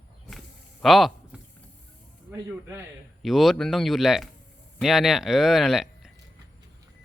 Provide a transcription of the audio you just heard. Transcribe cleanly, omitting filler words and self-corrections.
พอ ไม่หยุดได้ หยุดมันต้องหยุดแหละ เนี่ย เออ นั่นแหละ